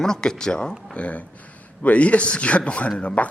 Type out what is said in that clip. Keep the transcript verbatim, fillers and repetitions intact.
없겠죠. 예. 뭐 에이에스 기간 동안에는 막.